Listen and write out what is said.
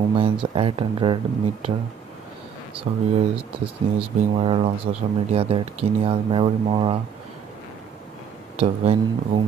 Women's 800 meter. So here's this news being viral on social media that Kenya's Mary Moraa to win.